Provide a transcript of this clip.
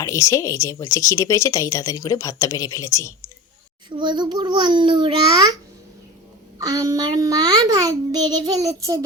আর এসে এই যে বলছে খিদে পেয়েছে, তাই তাড়াতাড়ি করে ভাতটা বেড়ে ফেলেছি। শুভ দুপুর বন্ধুরা, আমার মা ভাত বেড়ে ফেলেছে।